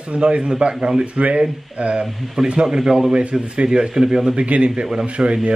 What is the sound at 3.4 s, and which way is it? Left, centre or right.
Speech, right.